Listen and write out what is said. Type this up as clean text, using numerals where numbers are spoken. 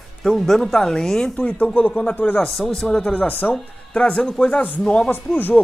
Estão dando talento e estão colocando atualização em cima da atualização, trazendo coisas novas para o jogo.